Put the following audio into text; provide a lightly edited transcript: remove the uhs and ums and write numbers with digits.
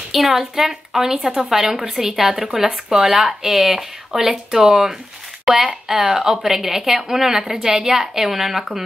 Inoltre ho iniziato a fare un corso di teatro con la scuola e ho letto due opere greche, una è una tragedia e una è una commedia.